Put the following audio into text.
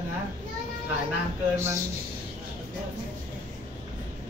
นะถ่ายนานเกินมัน